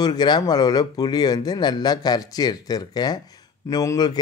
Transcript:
100 gram அளவில் புளியை வந்து நல்லா கரைச்சி எடுத்துருக்கேன். உங்களுக்கு.